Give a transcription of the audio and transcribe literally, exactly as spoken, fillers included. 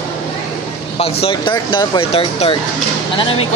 Pag tork tork daw po, tork tork. Ano na may?